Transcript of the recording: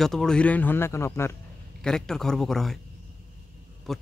যত বড় হিরোইন হন না কেন আপনার ক্যারেক্টার খর্ব করা হয়।